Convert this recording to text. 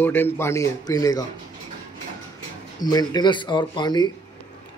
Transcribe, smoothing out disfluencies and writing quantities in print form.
दो टाइम पानी है पीने का, मेंटेनेंस और पानी।